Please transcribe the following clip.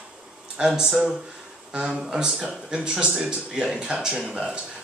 And so I was interested, in capturing that.